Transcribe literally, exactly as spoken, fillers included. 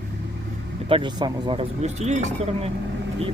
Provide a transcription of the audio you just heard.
І так же само зараз зроблю з тієї сторони. І